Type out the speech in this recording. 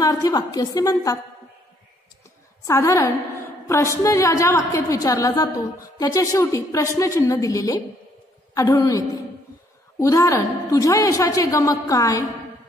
प्रश्नार्थी वाक्य असे म्हणतात. साधारण प्रश्न ज्या ज्या वाक्यात विचारला जातो त्याच्या शेवटी प्रश्नचिन्ह दिलेले आढळून येते. उदाहरण, तुझ्या यशाचे गमक काय?